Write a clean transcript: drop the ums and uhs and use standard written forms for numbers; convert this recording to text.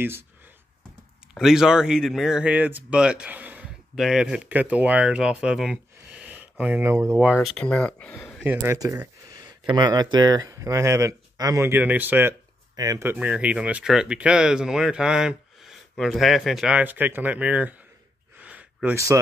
These are heated mirror heads, but Dad had cut the wires off of them. I don't even know where the wires come out. Yeah, right there. Come out right there. And I haven't, I'm going to get a new set and put mirror heat on this truck because in the wintertime, when there's a half inch ice caked on that mirror, it really sucks.